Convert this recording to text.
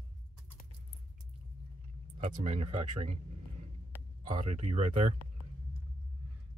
That's a manufacturing oddity right there.